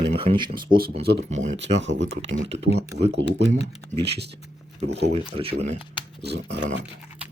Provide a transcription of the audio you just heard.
Механічним способом за допомогою цвяха, викрутки, мультитула виколупуємо більшість вибухової речовини з гранати.